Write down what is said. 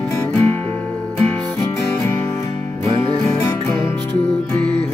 When it comes to being.